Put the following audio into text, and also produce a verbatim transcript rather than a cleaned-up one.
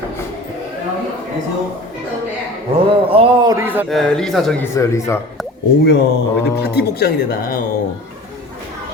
안녕하세요. 어, 어, 리사. 예, 리사 저기 있어요, 리사. 오우야, 근데 파티 복장이네 나. 어.